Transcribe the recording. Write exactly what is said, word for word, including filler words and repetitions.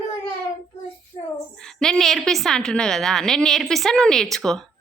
నేను నేర్పిస్తా అంటున్నా కదా, నేను నేర్పిస్తా, నువ్వు నేర్చుకో.